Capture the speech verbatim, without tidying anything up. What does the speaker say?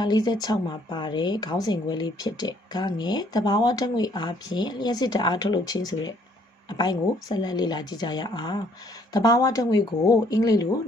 လေးဆယ့်ခြောက်မှာပါတဲ့ခေါင်းစဉ်ခွဲလေးဖြစ်တဲ့ဂငယ်သဘာဝဓာတ်ငွေ့အားဖြင့်လျှပ်စစ်ဓာတ်အားထုတ်လုပ်ခြင်းဆိုတဲ့အပိုင်းကိုဆက်လက်လေ့လာကြည့်ကြရအောင်။သဘာဝဓာတ်ငွေ့ကိုအင်္ဂလိပ်လို